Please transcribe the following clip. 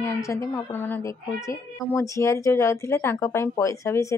ଆଣିଛନ୍ତି, ମୁଁ ଆପଣମାନଙ୍କୁ ଦେଖାଉଛି। ଆଉ ମୋ ଝିଆରୀ ଯେଉଁ ଯାଉଥିଲେ, ତାଙ୍କ ପାଇଁ ପଇସା ବି ସେ।